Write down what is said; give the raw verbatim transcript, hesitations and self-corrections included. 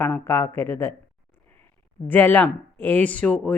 കണക്കാക്കരുത്. ജലം. യേശു.